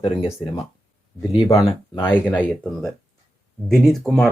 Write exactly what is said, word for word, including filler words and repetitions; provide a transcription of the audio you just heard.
പുറത്തിറങ്ങിയ സിനിമ. ദിലീപാണ് നായകനായി എത്തുന്നത്. വിനീത് കുമാർ.